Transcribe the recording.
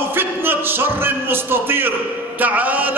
فتنة شر مستطير. تعالى.